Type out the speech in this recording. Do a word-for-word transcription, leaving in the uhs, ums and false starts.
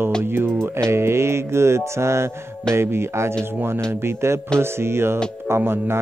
You a good time, baby. I just wanna beat that pussy up. I'ma knock.